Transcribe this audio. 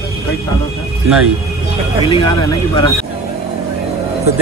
कई सालों से? नहीं। फीलिंग आ रहा है ना कि बारात।